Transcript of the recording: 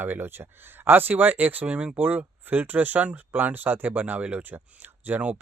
છે. આ સિવાય એક swimming pool filtration plant સાથે બનાવેલો છે, જેનો